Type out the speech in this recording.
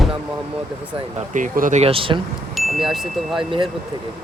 নাম মোহাম্মদ হুসাইন। আপনি কোথা থেকে আসছেন? আমি আসছি তো ভাই মেহেরপুর থেকে।